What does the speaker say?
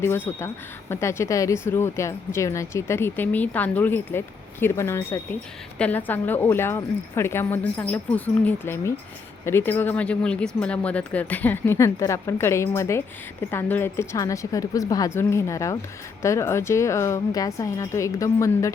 दिवस होता, मग त्याची तयारी सुरू होत्या जेवणाची. तर इथे मी तांदूळ घेतलेत खीर बनवण्यासाठी, त्याला चांगलं ओल्या फडक्यामधून चांगलं पुसून घेतलं आहे मी. तर इथे बघा, माझी मुलगीच मला मदत करते. आणि नंतर आपण कढईमध्ये ते तांदूळ आहेत ते छान असे खरपूस भाजून घेणार आहोत. तर जे गॅस आहे ना तो एकदम मंद.